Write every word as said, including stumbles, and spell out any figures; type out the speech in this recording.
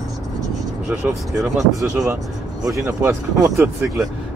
Rzeszowskie. Roman z Rzeszowa wozi na płasko motocykle.